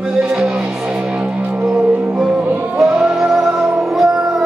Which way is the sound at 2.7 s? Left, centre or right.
Centre.